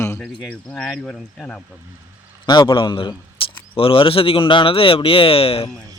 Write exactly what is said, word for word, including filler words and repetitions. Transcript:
இந்த இதுக்காக ஆடி வரணுக்கா நான் நாகப்பழம் வந்துடும். ஒரு வருஷத்துக்கு உண்டானது அப்படியே. ஆமாம்.